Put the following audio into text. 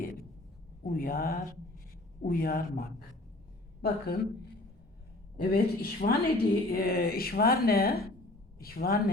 Uyar, uyarmak. Bakın. Evet, ich warne.